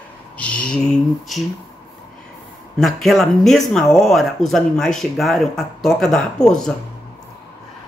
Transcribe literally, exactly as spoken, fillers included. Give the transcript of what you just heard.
Gente, naquela mesma hora, os animais chegaram à toca da raposa.